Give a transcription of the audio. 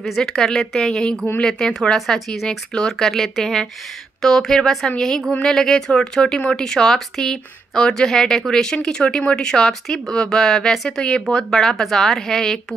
Visit कर लेते हैं, यहीं घूम लेते हैं, थोड़ा सा चीज़ें एक्सप्लोर कर लेते हैं। तो फिर बस हम यहीं घूमने लगे। छोटी मोटी शॉप्स थी और जो है डेकोरेशन की छोटी मोटी शॉप्स थी। वैसे तो ये बहुत बड़ा बाज़ार है एक।